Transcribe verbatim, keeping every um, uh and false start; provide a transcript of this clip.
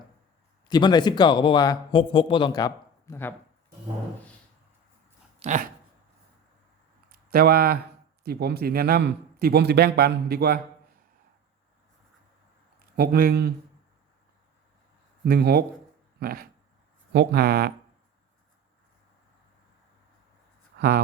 ที่มันได้สิบเก้าก็เพราะว่าหกหกบ่ต้องกลับนะครับ อ่ะ แต่ว่าที่ผมสิแนะนำที่ผมสิแบ่งปันดีกว่า หกหนึ่ง หนึ่งหกนะ หกห้า ห้า